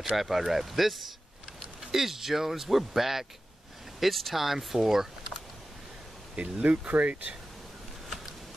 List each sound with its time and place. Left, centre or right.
0.1 s speech: centre
6.3 s speech: right
6.6 s speech: right